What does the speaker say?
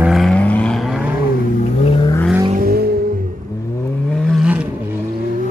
(no speech)